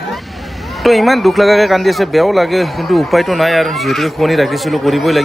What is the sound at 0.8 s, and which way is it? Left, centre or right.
Speech, centre.